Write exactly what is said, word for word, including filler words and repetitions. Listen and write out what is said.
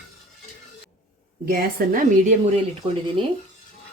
ಗ್ಯಾಸನ್ನು ಮೀಡಿಯಮ್ ಉರಿಯಲ್ಲಿ ಇಟ್ಕೊಂಡಿದ್ದೀನಿ.